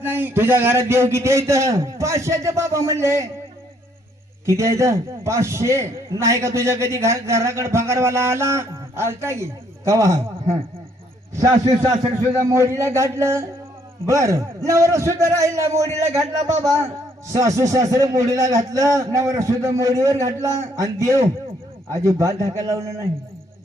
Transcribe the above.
नाही. तुझ्या घरात देव किती आहेत? 500चे बाबा म्हणले. किती आहेत? 500. नाही का तुझ्या कधी घराकडे भंगारवाला आला? आलता की. कवा? हा. सासू सासर सुद्धा मोडीला घातलं. बर. नवरा सुद्धा राहिला मोडीला घातला बाबा. सासू सासरे मोडीला घातलं. नवरा सुद्धा मोडीवर घातला. आणि देव? अजिबात धक्का लावलं नाही.